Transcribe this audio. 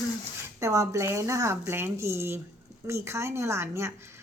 แต่ว่าแบรนด์นะคะแบรนด์ที่มีขายในร้านเนี่ย